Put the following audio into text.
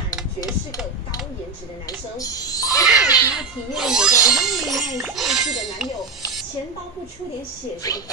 感觉是个高颜值的男生。不过想要体验有个浪漫帅气的男友，钱包不出点血是不可。